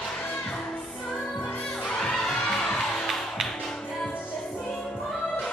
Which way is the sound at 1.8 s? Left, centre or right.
Centre.